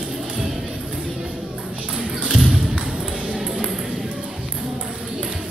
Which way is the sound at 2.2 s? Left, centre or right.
Right.